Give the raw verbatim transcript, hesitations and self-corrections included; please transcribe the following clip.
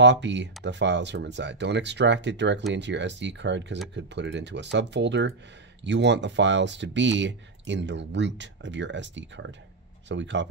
Copy the files from inside. Don't extract it directly into your S D card because it could put it into a subfolder. You want the files to be in the root of your S D card. So we copy.